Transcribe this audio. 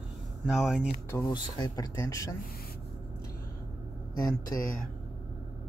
Now I need to lose hypertension and.